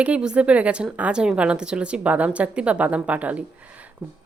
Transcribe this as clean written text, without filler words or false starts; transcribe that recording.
দেখেই বুঝতে পেরে গেছেন আজ আমি বানাতে চলেছি বাদাম চাকতি বা বাদাম পাটালি।